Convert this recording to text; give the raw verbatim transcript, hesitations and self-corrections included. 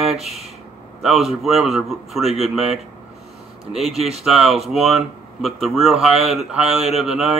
Match. That was a, that was a pretty good match. And A J Styles won, but the real highlight, highlight of the night.